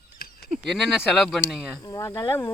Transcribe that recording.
என்னென்ன செலவு பண்ணீங்க? முதல்ல.